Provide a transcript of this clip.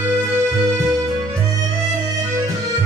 (no speech)